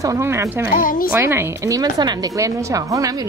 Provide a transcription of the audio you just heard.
โซนห้องน้ำใช่ไหม เออไม่ใช่ ไว้ไหน อันนี้มันสนามเด็กเล่นไม่ใช่เหรอห้องน้ำอยู่